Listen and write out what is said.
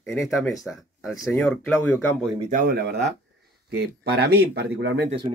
En esta mesa al señor Claudio Campos invitado, la verdad que para mí particularmente es un